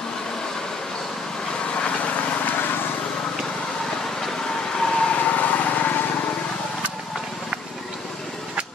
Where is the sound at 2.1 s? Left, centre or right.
Left.